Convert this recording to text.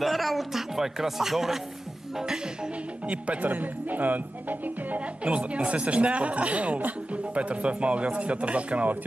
Работа. Това е Краси Добрев. И Петър. Не се сещам в но Петър, той е в Малък градски театър зад канала.